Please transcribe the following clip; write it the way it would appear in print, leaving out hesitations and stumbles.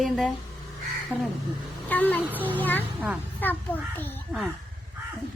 ചെയ്യണ്ടേ? പറഞ്ഞു. കമന്റ് ചെയ്യാ, സപ്പോർട്ട് ചെയ്യാ. ആ.